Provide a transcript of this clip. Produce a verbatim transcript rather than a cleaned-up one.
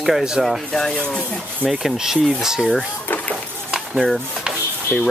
This guy's uh, making sheaths here. They're they.